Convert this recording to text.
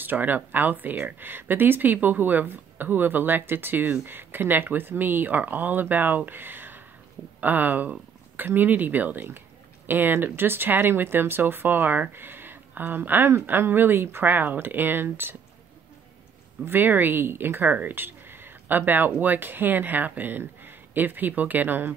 Startup out there. But these people who have elected to connect with me are all about community building, and just chatting with them so far, I'm really proud and very encouraged about what can happen if people get on.